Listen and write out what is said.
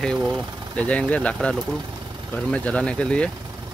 है वो ले जाएंगे लाकड़ा लकड़ू घर में जलाने के लिए।